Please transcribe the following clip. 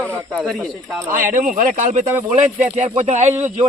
કરીએ. આ હેડે હું ઘરે કાલ ભાઈ તમે બોલે ને ત્યાં 4-5 જણા આવી જજો. જેવો.